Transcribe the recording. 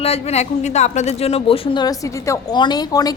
আসবেন। এখন কিন্তু আপনাদের জন্য বসুন্ধরা সিটিতে অনেক অনেক।